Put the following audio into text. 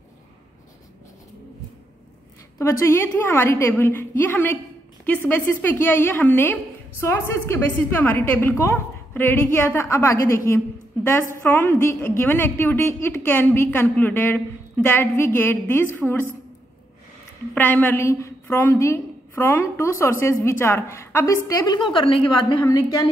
तो बच्चों ये थी हमारी टेबल। ये हमने किस बेसिस पे किया, ये हमने सोर्सेज के बेसिस पे हमारी टेबल को रेडी किया था। अब आगे देखिए, thus from the given activity it can be concluded that we get these foods primarily from two sources which are। अब इस टेबल को करने के बाद में हमने क्या